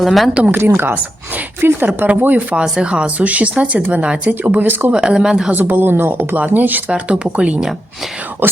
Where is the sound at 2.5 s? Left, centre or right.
Centre; by 4.9 s right.